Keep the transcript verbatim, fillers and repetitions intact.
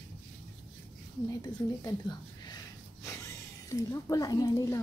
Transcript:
Hôm nay tự dưng đi tận hưởng. Tùy lúc với lại ngày đi.